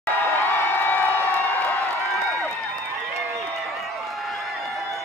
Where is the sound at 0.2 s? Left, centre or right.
Left.